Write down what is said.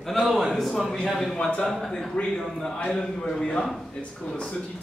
Another one, this one we have in Watana. They breed on the island where we are. It's called a sooty